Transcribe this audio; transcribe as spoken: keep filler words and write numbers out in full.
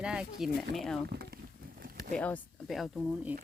น่ากินอ่ะ ไม่เอา ไปเอาไปเอาตรงนู้นอีก